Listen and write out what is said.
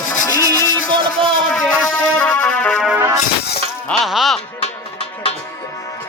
কি বলবো দেশের কথা? হ্যাঁ হ্যাঁ।